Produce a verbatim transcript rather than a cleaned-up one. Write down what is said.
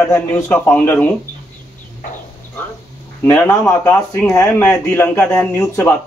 दहन न्यूज़ का फाउंडर हूँ। मेरा नाम आकाश सिंह है, मैं दी लंका दहन न्यूज़ से बात।